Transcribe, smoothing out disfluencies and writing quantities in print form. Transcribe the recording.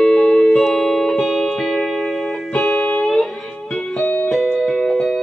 (no speech)